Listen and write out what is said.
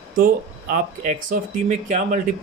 तो आप x of T में क्या मल्टीप्लाई